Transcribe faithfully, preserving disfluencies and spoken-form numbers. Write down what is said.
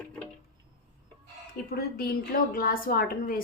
ఇప్పుడు దీంట్లో గ్లాస్ వాటర్ని వేసు.